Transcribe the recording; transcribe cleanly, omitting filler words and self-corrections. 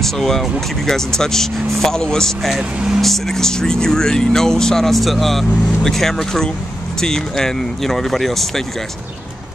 So we'll keep you guys in touch. Follow us at Seneca Street. You already know. Shout outs to the camera crew, team, and you know everybody else. Thank you guys.